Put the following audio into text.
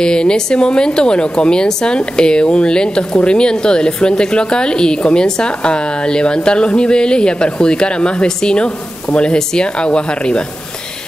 En ese momento, bueno, comienzan un lento escurrimiento del efluente cloacal y comienza a levantar los niveles y a perjudicar a más vecinos, como les decía, aguas arriba.